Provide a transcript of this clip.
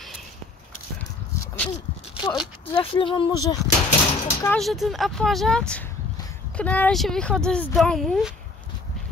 Za chwilę wam może pokażę ten aparat. Na razie wychodzę z domu.